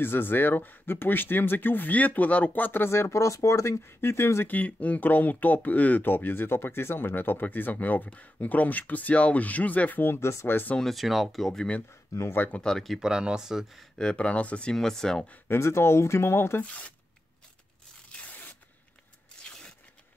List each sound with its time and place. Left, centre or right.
0.0 s speech: left
3.8 s speech: left
4.5 s speech: left
10.8 s speech: centre
12.1 s speech: left
12.6 s speech: centre
13.0 s speech: centre
13.9 s speech: centre
15.4 s speech: left
16.6 s speech: left